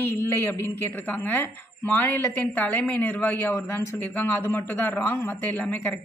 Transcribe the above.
இல்லை அப்படின்னு கேட்டிருக்காங்க. மாநிலத்தின் தலைமை நிர்வாகி அவர் தான் சொல்லியிருக்காங்க. அது மட்டும் தான் ராங், மற்ற எல்லாமே கரெக்ட்.